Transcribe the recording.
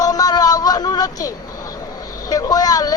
અમારે આવવાનું નથી કે કોઈ આ.